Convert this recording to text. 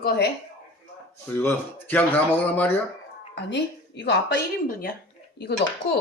이거 해. 이거 그냥 다 먹으란 말이야? 아니, 이거 아빠 1인분이야. 이거 넣고.